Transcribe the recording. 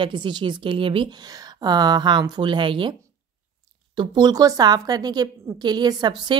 या किसी चीज़ के लिए भी हार्मफुल है ये। तो पूल को साफ़ करने के लिए सबसे